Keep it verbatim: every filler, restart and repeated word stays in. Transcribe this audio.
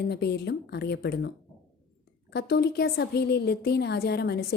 എന്ന പേരിലും അറിയപ്പെടുന്നു. കത്തോലിക്കാ സഭയിലെ ലത്തീൻ ആചാരമനുസരിച്ച്.